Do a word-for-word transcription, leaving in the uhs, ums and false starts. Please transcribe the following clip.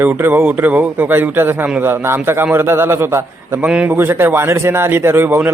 उठ रे भाऊ, उठ रे भाऊ. तो काही उठायचाच नाम नव्हता ना. आमचा काम अर्धा झालाच होता. तर मग बघू शकता, वानर सेना आली. त्या रवी भाऊने.